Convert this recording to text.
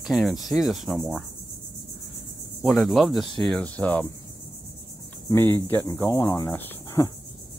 Can't even see this no more. What I'd love to see is me getting going on this.